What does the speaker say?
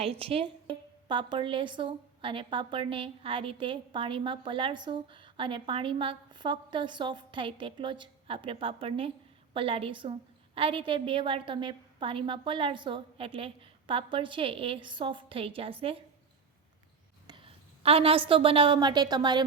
છે. પાપડ લેશું અને પાપડને આ રીતે પાણીમાં પલાળશું અને પાણીમાં ફક્ત સોફ્ટ થાય તેટલો જ આપણે પાપડને પલાળીશું. આ રીતે બે વાર તમે પાણીમાં પલાળશો એટલે પાપડ છે એ સોફ્ટ થઈ જશે. આ નાસ્તો બનાવવા માટે તમારે